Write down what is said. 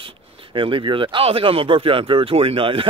And leap year, like, oh, I think I'm on my birthday on February 29th.